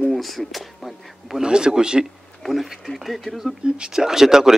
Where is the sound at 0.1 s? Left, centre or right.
Centre.